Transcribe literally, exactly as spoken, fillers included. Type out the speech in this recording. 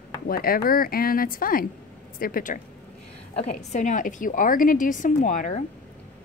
whatever, and that's fine. It's their picture. Okay, so now if you are gonna do some water,